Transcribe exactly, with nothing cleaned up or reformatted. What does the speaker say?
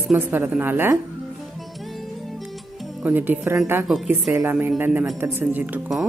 Christmas வர்றதுனால கொஞ்சம் டிஃப்ரெண்ட்டாக குக்கீஸ் செய்யலாமேன்னு இந்த மெத்தட் செஞ்சிட்ருக்கோம்.